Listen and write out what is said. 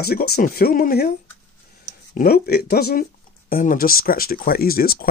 Has it got some film on here? Nope, it doesn't. And I just scratched it quite easily. It's quite